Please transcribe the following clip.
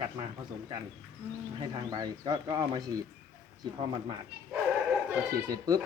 กัดมาผสมกัน ให้ทางใบก็เอามาฉีด ฉีดพอหมาดๆพอฉีดเสร็จปุ๊บ